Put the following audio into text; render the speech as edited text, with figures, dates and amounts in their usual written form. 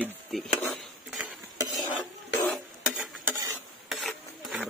50.